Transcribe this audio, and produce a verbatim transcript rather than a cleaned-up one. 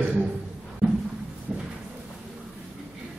Słów.